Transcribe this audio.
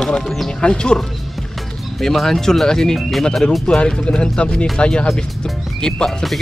Masuk sini hancur. Memang hancur lah kat sini. Memang tak ada rupa hari tu kena hentam sini. Saya habis kepak sampai.